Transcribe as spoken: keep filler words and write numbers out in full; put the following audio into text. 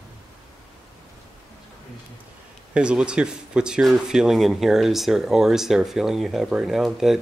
It's crazy. Hazel, what's your what's your feeling in here? Is there or is there a feeling you have right now that